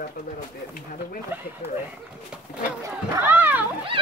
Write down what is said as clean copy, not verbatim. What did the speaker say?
Up a little bit and had a window picker.